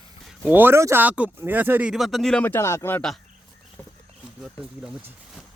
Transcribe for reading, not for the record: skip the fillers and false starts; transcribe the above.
ഓരോ ചാക്കും ഏകദേശം ഒരു 25 കിലോ വെച്ചാണ് ആക്കണം കേട്ടാ. 25 കിലോ വെച്ച്.